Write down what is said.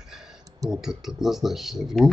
Вот это однозначно вниз.